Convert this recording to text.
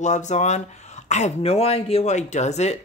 Gloves on. I have no idea why he does it.